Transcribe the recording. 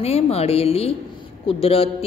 મળેલી કુદરતી.